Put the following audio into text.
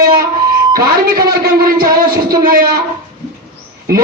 కార్మిక వర్గం గురించి ఆలోచిస్తున్నాయా?